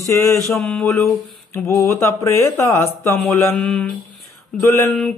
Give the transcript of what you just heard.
విశేషంబులు భూత ప్రేత హస్తములన్ డులెన్.